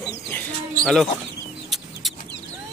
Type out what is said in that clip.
Hello.